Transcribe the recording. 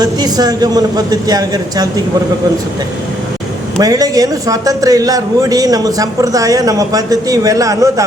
ಸತಿ ಸಹಗಮನ ಪದ್ಧತಿ ಆಗರ ಚಾಲ್ತಿಗೆ ಬರಬೇಕು ಅನಿಸುತ್ತೆ. ಮಹಿಳೆಗೆ ಏನು ಸ್ವಾತಂತ್ರ್ಯ ಇಲ್ಲ, ರೂಢಿ, ನಮ್ಮ ಸಂಪ್ರದಾಯ, ನಮ್ಮ ಪದ್ಧತಿ ಇವೆಲ್ಲ ಅನ್ನೋದು.